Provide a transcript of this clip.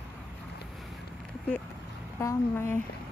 Tapi ramai.